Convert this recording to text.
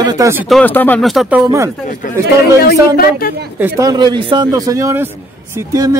Si todo está mal, no está todo mal. Están revisando, señores, si tiene.